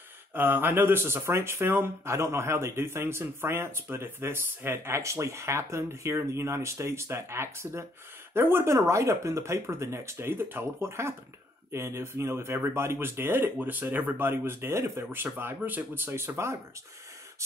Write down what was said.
I know this is a French film. I don't know how they do things in France, but if this had actually happened here in the United States, that accident, there would have been a write-up in the paper the next day that told what happened. And if, you know, if everybody was dead, it would have said everybody was dead. If there were survivors, it would say survivors.